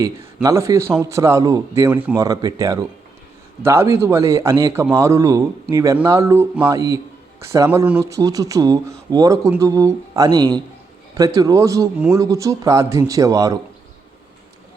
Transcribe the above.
40 సంవత్సరాలు దేవునికి మొర్రపెట్టారు. దావీదు వలె అనేక మారులు నీవెన్నాళ్ళు మా ఈ శ్రమలను చూచుచూ ఊరకుందువు అని ప్రతిరోజు మూలుగుచూ ప్రార్థించేవారు.